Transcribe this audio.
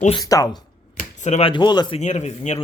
Устал. Срывать голос и нервы.